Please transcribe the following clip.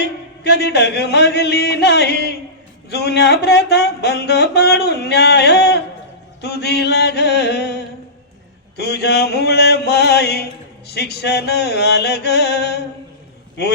कधी डगमगली नाही, जुन्या प्रथा बंद पाडून न्याय तू दिला ग. तुझ्यामुळे माई शिक्षण आलं ग.